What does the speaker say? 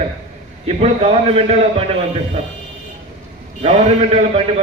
ఇప్పుడు గవర్నమెంట్ బండి పంపిస్తారు. గవర్నమెంట్ బండి.